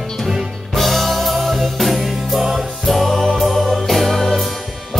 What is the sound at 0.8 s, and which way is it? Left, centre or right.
Music, centre.